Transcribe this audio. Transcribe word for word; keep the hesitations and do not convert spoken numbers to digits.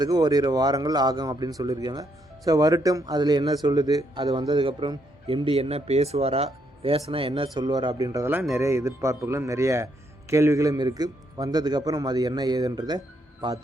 ஓரிரு வாரங்கள் ஆகும் அப்படின்னு சொல்லியிருக்காங்க. ஸோ வரட்டும், அதில் என்ன சொல்லுது, அது வந்ததுக்கப்புறம் எம்டி என்ன பேசுவாரா, பேசுனா என்ன சொல்லுவார் அப்படின்றதெல்லாம் நிறைய எதிர்பார்ப்புகளும் நிறைய கேள்விகளும் இருக்குது. வந்ததுக்கப்புறம் அது என்ன ஏதுன்றதை பார்த்து.